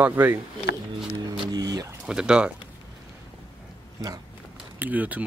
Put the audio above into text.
Dark Vader. Yeah. With the dark. No. You good too much.